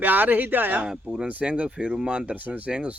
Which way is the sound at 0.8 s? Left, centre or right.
Centre.